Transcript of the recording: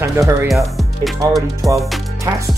Time to hurry up. It's already 12 past.